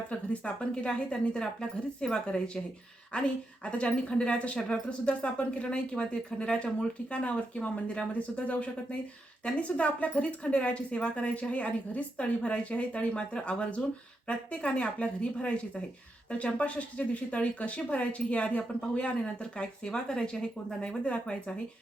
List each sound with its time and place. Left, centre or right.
0.1 s a woman's voice: centre